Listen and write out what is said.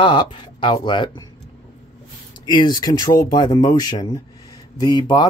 Top outlet is controlled by the motion. The bottom